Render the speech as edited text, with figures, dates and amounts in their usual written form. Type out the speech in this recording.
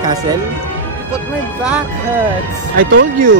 Castle? But my back hurts. I told you.